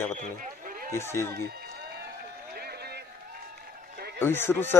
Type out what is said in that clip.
पता नहीं किस चीज़ की। विश्रुत।